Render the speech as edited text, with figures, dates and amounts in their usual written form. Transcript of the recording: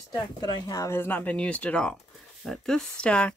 Stack that I have has not been used at all. But this stack